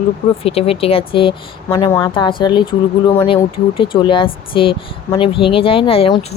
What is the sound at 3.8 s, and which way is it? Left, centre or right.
Speech, left.